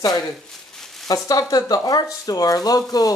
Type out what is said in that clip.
Excited. I stopped at the art store, local